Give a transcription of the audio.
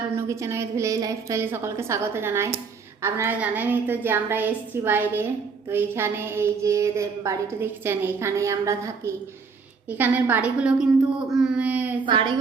Runu kitchen with village লাইফস্টাইলে সকলকে স্বাগত জানাই। আপনারা জানেনই তো যে আমরা এসছি বাইরে। তো এইখানে এই যে বাড়িটা দেখছেন, এখানেই আমরা থাকি। এখানের বাড়িগুলো কিন্তু বাড়িগুলো।